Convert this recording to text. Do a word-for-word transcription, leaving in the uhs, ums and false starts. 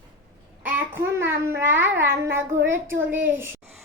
এখন আমরা রান্নাঘরে চলে এসেছি।